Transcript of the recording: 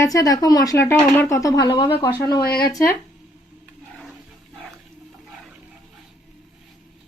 আচ্ছা দেখো মশলাটাও আমার কত ভালোভাবে কষানো হয়ে গেছে।